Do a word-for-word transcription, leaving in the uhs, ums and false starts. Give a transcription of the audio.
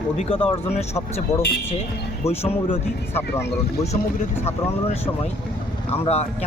অভিজ্ঞতা অর্জনের সবচেয়ে বড় হচ্ছে বৈষম্য বিরোধী ছাত্র আন্দোলন। বৈষম্য বিরোধী ছাত্র আন্দোলনের সময় আমরা।